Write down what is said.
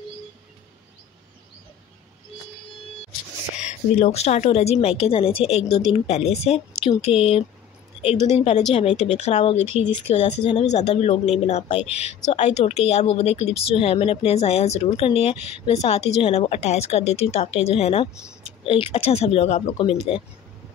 Vlog start हो रहा है जी मायके जाने से एक दो दिन पहले से, क्योंकि एक दो दिन पहले जो है मेरी तबीयत ख़राब हो गई थी, जिसकी वजह से जो है ना मैं ज़्यादा व्लॉग नहीं बना पाई। सो I thought कि यार वो वाले क्लिप्स जो है मैंने अपने ज़ाया ज़रूर करने हैं, मैं साथ ही जो है ना वो अटैच कर देती हूँ ताकि जो है ना एक अच्छा सा व्लॉग आप लोग को मिल जाए।